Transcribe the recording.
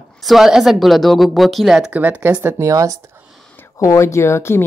Szóval ezekből a dolgokból ki lehet következtetni azt, hogy ki